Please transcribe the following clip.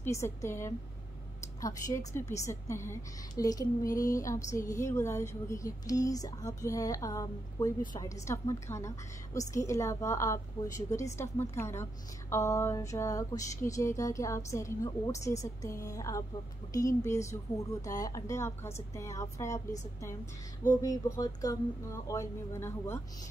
P सकते हैं, आप शेक्स भी पी सकते हैं, लेकिन मेरी आपसे यही गुजारिश होगी कि प्लीज़ आप जो है कोई भी फ्राइड स्टफ़ मत खाना। उसके अलावा आप कोई शुगरी स्टफ़ मत खाना और कोशिश कीजिएगा कि आप सहरी में ओट्स ले सकते हैं, आप प्रोटीन बेस्ड जो फूड होता है अंडे आप खा सकते हैं, हाफ फ्राई आप ले सकते हैं, वो भी बहुत कम ऑयल में बना हुआ।